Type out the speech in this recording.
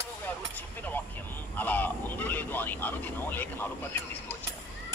గారు చెప్పిన వాక్యం అలా ఉందో లేదో అని అనుదినం లేఖనాలు పరిశోధిస్తూ వచ్చారు.